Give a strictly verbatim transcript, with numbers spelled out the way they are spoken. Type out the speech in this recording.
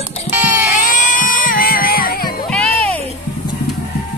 Hey.